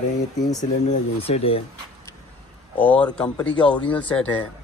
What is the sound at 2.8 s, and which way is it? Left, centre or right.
Speech, centre.